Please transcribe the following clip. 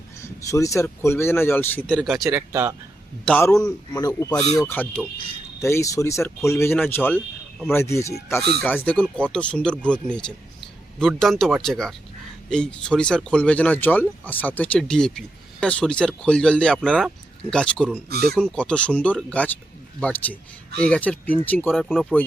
সরিষার খোল ভেজানো জল শীতের গাছের একটা দারুণ মানে উপাদেয় খাদ্য। তাই এই সরিষার খোল ভেজানো জল আমরা দিয়েছি, তাতে গাছ দেখুন কত সুন্দর গ্রোথ নিয়েছে, দুর্দান্ত বাড়ছে গাছ। এই সরিষার খোল ভেজানো জল আর সাথে হচ্ছে ডিএপি। সরিষার খোল জল দিয়ে আপনারা গাছ করুন, দেখুন কত সুন্দর গাছ বাড়ছে। এই গাছের পিঞ্চিং করার কোনো প্রয়োজন।